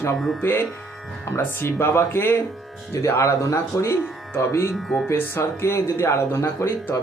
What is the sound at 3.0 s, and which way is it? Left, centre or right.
Speech, left.